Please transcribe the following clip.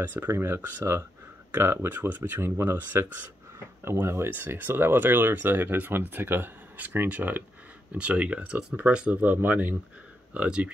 SupremeX got, which was between 106 and 108C. So that was earlier today. I just wanted to take a screenshot and show you guys. So it's impressive mining GPU.